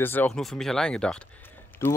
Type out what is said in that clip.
Das ist ja auch nur für mich allein gedacht. Du